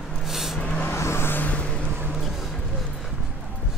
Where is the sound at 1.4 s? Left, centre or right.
Left.